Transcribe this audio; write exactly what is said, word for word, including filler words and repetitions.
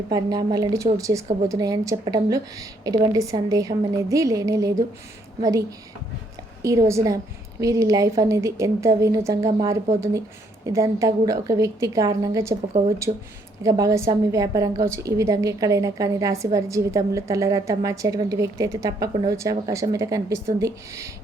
పరిణామాలను చోటు చేసుకోబోతున్నాయని చెప్పడంలో ఎటువంటి సందేహం అనేది లేనే లేదు. మరి ఈ రోజున వీరి లైఫ్ అనేది ఎంత వినూతంగా మారిపోతుంది. ఇదంతా కూడా ఒక వ్యక్తి కారణంగా చెప్పుకోవచ్చు. ఇక భాగస్వామి వ్యాపారం కావచ్చు. ఈ విధంగా ఎక్కడైనా కానీ రాశి వారి జీవితంలో తలరాత మార్చేటువంటి వ్యక్తి అయితే తప్పకుండా వచ్చే అవకాశం అయితే కనిపిస్తుంది.